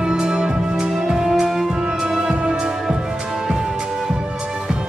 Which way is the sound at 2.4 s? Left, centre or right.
Right.